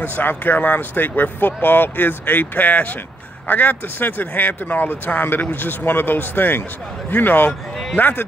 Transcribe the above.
In South Carolina State, where football is a passion. I got the sense in Hampton all the time that it was just one of those things. You know, not that